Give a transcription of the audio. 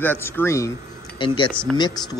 That screen and gets mixed.